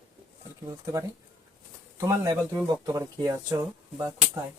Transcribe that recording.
তাহলে কি বলতে পারি? তোমার লেভেল, তুমি বর্তমানে কি আছো বা কোথায়।